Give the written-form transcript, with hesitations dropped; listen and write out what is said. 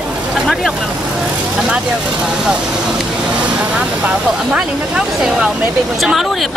အမတယောက်ပဲ အမတယောက်ပဲဟုတ်အမမပါဟုတ်အမလေး2010တုန်းကမဲပေးခွင့် ကျမတို့တွေ။